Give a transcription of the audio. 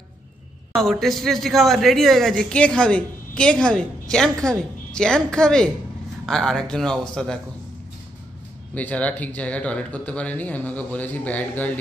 ও tasty tasty খাবার ready হয়ে গেছে। কে খাবে? কে খাবে? চ্যাম্প খাবে, চ্যাম্প খাবে। আর আরেকজনের অবস্থা দেখো, বেচারা ঠিক জায়গায় টয়লেট করতে পারেনি। আমি ওকে বলেছি ব্যাড গার্ল।